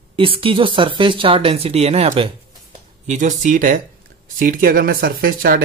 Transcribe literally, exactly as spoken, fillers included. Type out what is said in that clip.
इसकी जो surface charge density है ना, यहाँ पे ये जो सीट है, सीट की अगर मैं सरफेस चार्ज।